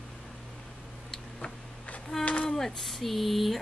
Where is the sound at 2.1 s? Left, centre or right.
Centre.